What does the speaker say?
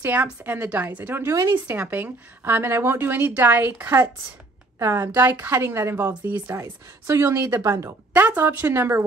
Stamps and the dies. I don't do any stamping, and I won't do any die cutting that involves these dies. So you'll need the bundle. That's option number